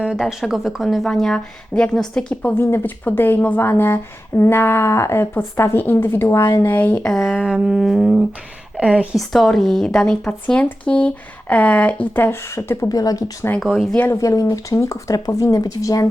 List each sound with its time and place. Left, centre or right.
0.2 s speech: centre; by 7.0 s left
7.0 s speech: centre
8.8 s speech: centre
9.1 s speech: centre; by 12.9 s left
12.9 s speech: left
13.6 s speech: centre
14.1 s speech: left